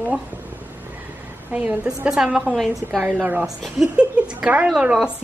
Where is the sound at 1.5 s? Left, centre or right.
Centre.